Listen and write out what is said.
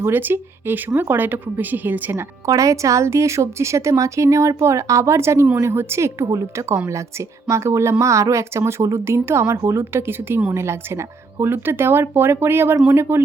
ধরেছি, এই সময় কড়াইটা খুব বেশি হেলছে না। কড়াইয়ে চাল দিয়ে সবজির সাথে মাখিয়ে নেওয়ার পর আবার জানি মনে হচ্ছে একটু হলুদটা কম লাগছে। মাকে বললাম, মা আরও এক চামচ হলুদ দিন তো, আমার হলুদটা কিছুতেই মনে লাগছে না। হলুদটা দেওয়ার পরে পরেই আবার মনে পড়ল।